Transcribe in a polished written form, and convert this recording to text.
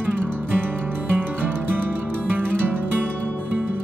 (no speech)